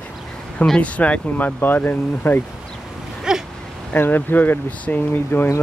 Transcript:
Me smacking my butt and like, and then people are gonna be seeing me doing